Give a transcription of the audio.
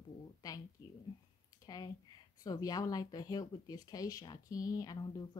Thank you. Okay. So if y'all would like to help with this case, y'all can. I don't do it for